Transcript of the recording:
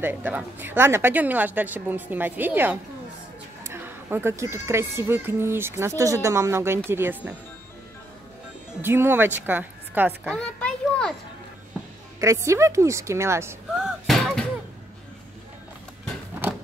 До этого. Ладно, пойдем, Милаш, дальше будем снимать видео. Ой, какие тут красивые книжки. У нас тоже дома много интересных. Дюймовочка, сказка. Она поет. Красивые книжки, Милаш?